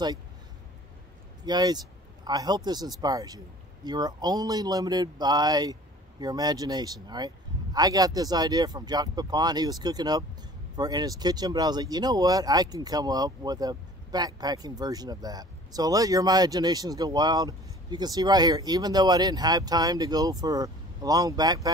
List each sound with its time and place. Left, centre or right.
1.4 s a man's voice: centre